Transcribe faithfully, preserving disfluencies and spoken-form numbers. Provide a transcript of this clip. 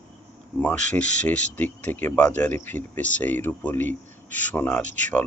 মাসের শেষ দিক থেকে বাজারে ফিরবে সেই রূপলি সোনার ঝলক।